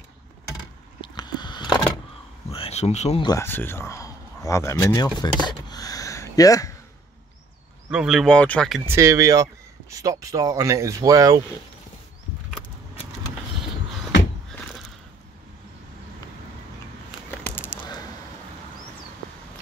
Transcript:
Some sunglasses. I'll have them in the office. Yeah. Lovely Wildtrak interior. Stop start on it as well.